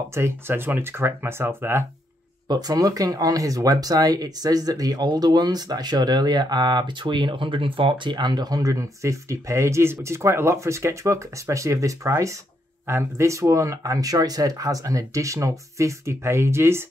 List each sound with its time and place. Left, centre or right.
0.1 s speech: right
2.4 s speech: right